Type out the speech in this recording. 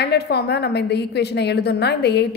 standard ஃபார்மாக நம்ம இந்த ஈக்குவேஷனை எழுதணும்னா இந்த